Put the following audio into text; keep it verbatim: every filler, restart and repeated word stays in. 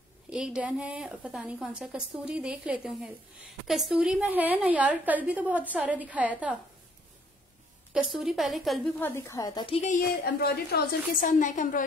एक डन है, पता नहीं कौन सा। कस्तूरी देख लेते हैं, कस्तूरी में है ना यार, कल भी तो बहुत सारा दिखाया था कस्तूरी, पहले कल भी बहुत दिखाया था, ठीक है। ये एम्ब्रॉयडरी ट्राउजर के साथ नेक एम्ब्रॉयडरी।